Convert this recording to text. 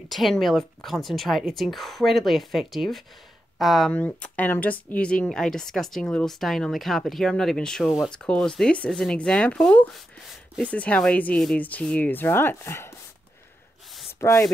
10 ml of concentrate. It's incredibly effective. And I'm just using a disgusting little stain on the carpet here. I'm not even sure what's caused this as an example. This is how easy it is to use, right? Spray a